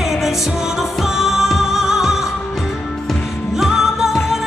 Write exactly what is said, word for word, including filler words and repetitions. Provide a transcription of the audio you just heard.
Bel suono fa l'amore.